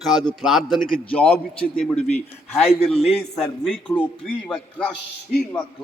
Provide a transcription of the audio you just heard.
కాదు, ప్రార్థనకి జాబ్ ఇచ్చే దేవుడివి. హైవిర్ లే సర్వీక్లో ప్రీవ క్రాషీన్వ.